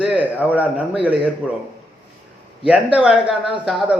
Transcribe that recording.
அவ்வளோ நன்மைகளை ஏற்படும். எந்த வழக்காக இருந்தாலும் சாதகம்.